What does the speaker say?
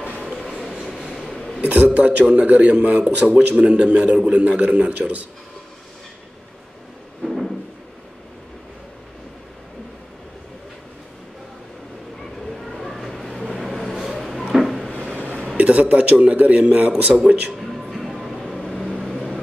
የተሰጣቸውን ነገር የማያውቁ ሰዎች ምን እንደሚያደርጉ ልናገርና አልጨርስ። የተሰጣቸውን ነገር የማያውቁ ሰዎች።